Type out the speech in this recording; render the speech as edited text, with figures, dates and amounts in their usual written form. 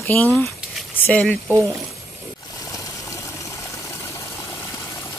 Aking cellphone.